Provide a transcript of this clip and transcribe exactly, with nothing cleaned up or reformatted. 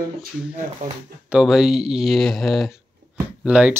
तो भाई ये है लाइट।